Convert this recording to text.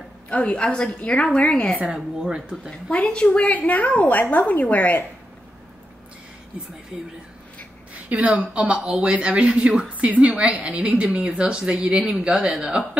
Oh, I was like, you're not wearing it. I said I wore it today. Why didn't you wear it now? I love when you wear it. It's my favorite. Even though Oma always, every time she sees me wearing anything Dominguez Hills, she's like, you didn't even go there though.